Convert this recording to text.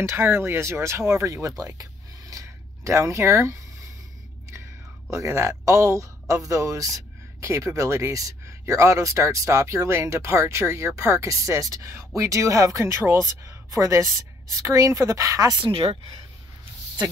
Entirely is yours, however you would like. Down here, look at that. All of those capabilities. Your auto start stop, your lane departure, your park assist. We do have controls for this screen for the passenger. It's a